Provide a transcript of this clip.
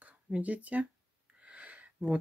Видите? Вот.